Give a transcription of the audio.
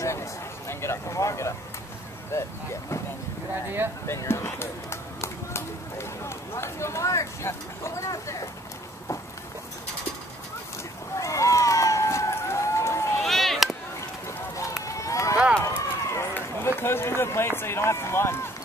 And get up. And get up. Good. Yeah. Good idea. Bend your own foot. Let's go, Mark. Put one out there. Move it closer to the plate so you don't have to lunge.